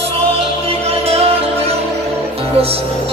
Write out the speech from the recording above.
Soldi ganarte.